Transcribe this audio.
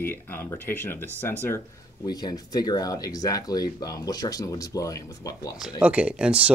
The rotation of this sensor, we can figure out exactly which direction the wind is blowing and with what velocity. Okay, and so